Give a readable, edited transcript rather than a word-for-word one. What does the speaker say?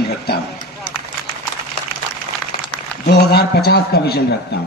रखता हूं, 2050 का विजन रखता हूं।